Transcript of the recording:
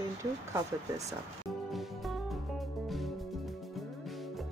Going to cover this up.